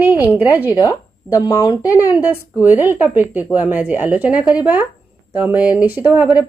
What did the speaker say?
ଇଂରାଜୀର "The Mountain and the Squirrel" ଟପିକଟିକୁ ଆମେ ଆଜି ଆଲୋଚନା କରିବା। ତମେ ନିଶ୍ଚିତ ଭାବରେ।